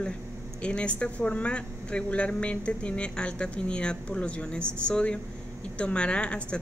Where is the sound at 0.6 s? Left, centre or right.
Centre.